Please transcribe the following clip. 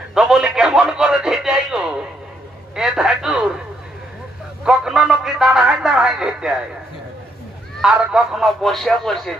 তো বলি কেমন করে ঝেঁটাই গো এ ঠাকুর? কখনো নাকি দাঁড়ায় দাঁড়ায় ঝেঁটায়, আর কখনো বসে বসে।